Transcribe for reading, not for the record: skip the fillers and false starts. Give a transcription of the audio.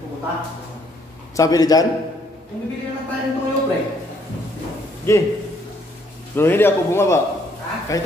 Pupunta. Sabi ni Jan? Kung bibili na lang tayo ng tuyo, pre. Gi. Pero hindi ako bumaba. Ha? Kahit